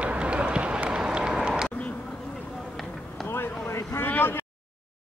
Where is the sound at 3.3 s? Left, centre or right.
Left.